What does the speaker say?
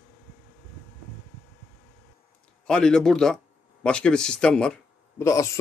Haliyle burada başka bir sistem var. Bu da Asus.